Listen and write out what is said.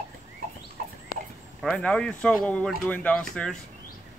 All right, now you saw what we were doing downstairs.